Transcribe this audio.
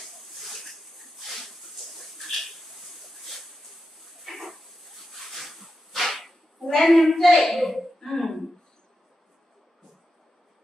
Lên em chị. Ừ.